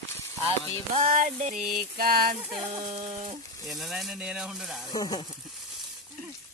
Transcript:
Happy birthday Srikanth. ఎన్ననైనా నేనే ఉండురా.